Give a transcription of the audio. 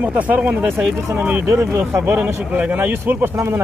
مختصر غوندې دی، صحیح ده، څنګه مې ډېر خبرې نشي کړلای که نه، یوسفول پښتنه.